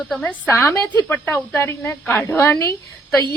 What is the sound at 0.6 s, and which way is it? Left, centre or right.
A woman's voice, left.